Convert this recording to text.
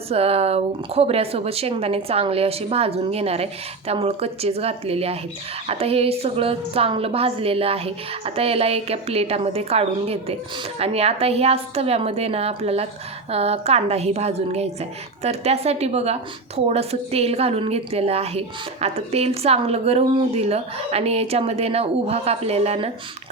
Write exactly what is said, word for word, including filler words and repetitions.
खोबऱ्यासोबत शेंगदाणे चांगले असे भाजून घेणार आहे, त्यामुळं कच्चेच घातलेले आहेत. आता हे सगळं चांगलं भाजलेलं आहे. आता याला एका प्लेटामध्ये काढून घेते आणि आता ह्याच तव्यामध्ये ना आपल्याला कांदाही भाजून घ्यायचा आहे. तर त्यासाठी बघा थोडंसं तेल घालून घेतलेलं आहे. आता तेल चांगलं गरम होऊ दिलं आणि याच्यामध्ये ना उभा कापलेला ना.